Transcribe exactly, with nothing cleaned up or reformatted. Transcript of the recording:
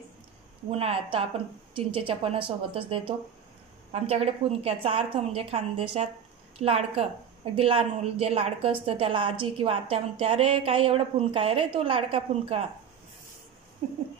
उन्हाळ्यात तर आपण चिंचेच्या पन्ह्यासोबतच देतो. आमच्याकडे फुनक्याचा अर्थ म्हणजे खानदेशात लाडकं, अगदी लहान मुल जे लाडकं असतं त्याला आजी किंवा आत्या म्हणते, अरे काय एवढं फुनका आहे रे तो लाडका फुनका.